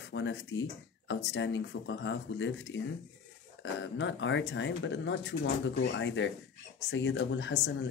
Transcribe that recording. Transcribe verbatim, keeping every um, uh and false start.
One of the outstanding fuqaha who lived in uh, not our time, but not too long ago either. Sayyid Abul Hasan.